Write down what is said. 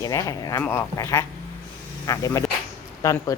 เดี๋ยวนะน้ำออกนะคะ เดี๋ยวมาดูตอนเปิด